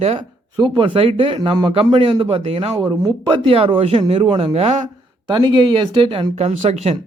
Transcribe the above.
Super site. நம்ம company வந்து பார்த்தீங்கன்னா ஒரு 36 வருஷம் நிறுவனங்க. Thanigai estate and construction.